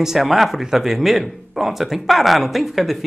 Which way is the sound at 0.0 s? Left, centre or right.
Centre.